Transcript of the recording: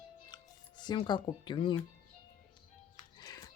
Сімка кубків, ні.